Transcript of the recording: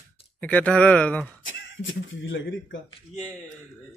क्या ठहरा रहा था? भी लग रही का। ये।